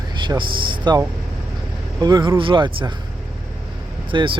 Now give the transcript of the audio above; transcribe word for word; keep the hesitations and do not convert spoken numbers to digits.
Сейчас став вигружатися. Це я.